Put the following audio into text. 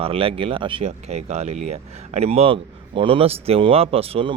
मारल्या गेला अशी आख्यायिका आलेली आहे. आणि मग म्हणूनच तेव्हापासून.